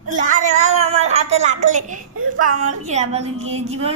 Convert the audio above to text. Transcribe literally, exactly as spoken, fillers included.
আরে বাবা, আমার হাতে লাগলে আমার কি আবার জীবন।